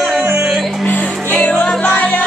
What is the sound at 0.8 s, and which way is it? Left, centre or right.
Music, left.